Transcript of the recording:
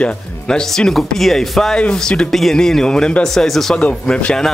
Na sio nikupige high five, sio tupige nini? Umeniambia sasa hizo swaga umepishana.